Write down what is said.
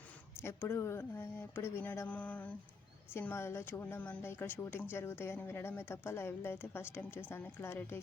ఎప్పుడు ఎప్పుడు వినడము, సినిమాలలో చూడడం, అంటే ఇక్కడ షూటింగ్ జరుగుతాయి అని వినడమే తప్ప లైవ్లో అయితే ఫస్ట్ టైం చూసాను క్లారిటీ.